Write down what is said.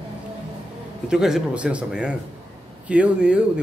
Então eu quero dizer para você nessa manhã que eu